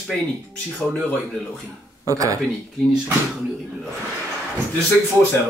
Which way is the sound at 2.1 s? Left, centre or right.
Right.